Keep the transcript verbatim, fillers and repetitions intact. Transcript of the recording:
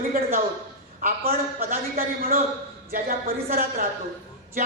पलीकडे जाऊन आपण पदाधिकारी म्हणून ज्या ज्या परिसरात राहतो, ज्या.